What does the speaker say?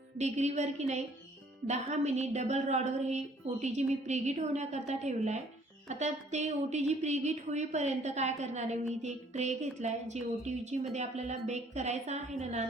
डिग्रीवर की नाही 10 minute double रॉडवर हे OTG मी प्रीहीट होण्याकरता ठेवलं आहे. आता ते OTG preheat होईपर्यंत काय करणार आहे, मी इथे एक ट्रे घेतला आहे, जे OTGमध्ये आपल्याला बेक करायचं आहे ना नान.